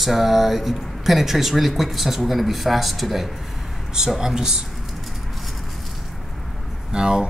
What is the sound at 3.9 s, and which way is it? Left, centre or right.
Speech, centre.